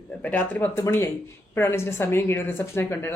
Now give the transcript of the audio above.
രാത്രി 10 മണിയായി. ഇപ്പോഴാണ് ഇച്ചിരി സമയം കീഴിൽ റിസപ്ഷനൊക്കെ ഉണ്ടായിരുന്നത്.